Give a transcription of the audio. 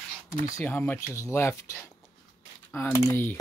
Let me see how much is left on the